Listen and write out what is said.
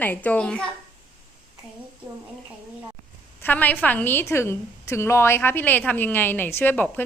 ไหนจม นี่ครับ ไข่นี่จมอันนี้ไข่นี่ลอย ทำไมฝั่งนี้ถึงลอยคะพี่เลทำยังไงไหนช่วยบอกเพื่อน